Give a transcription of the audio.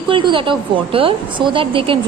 Equal to that of water so that they can